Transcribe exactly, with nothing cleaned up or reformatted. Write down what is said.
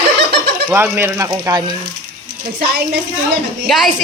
Wag, meron akong kanin. Nagsaing na si Kuya. Guys,